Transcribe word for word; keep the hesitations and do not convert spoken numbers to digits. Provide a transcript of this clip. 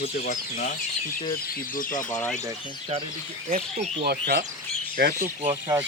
হতে পারছি না, শীতের তীব্রতা বাড়ায়। দেখেন চারিদিকে এত কুয়াশা, এত কুয়াশা।